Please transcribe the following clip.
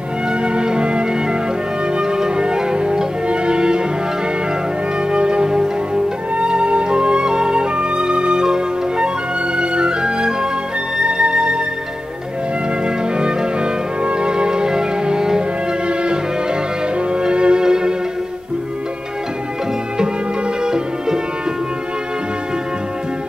(no speech)